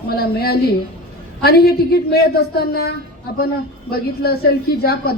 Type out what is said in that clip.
मला मिळाली आणि हे तिकीट मिळत असताना आपण बघितलं असेल की ज्या